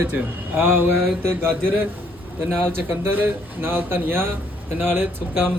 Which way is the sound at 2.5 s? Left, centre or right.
Right.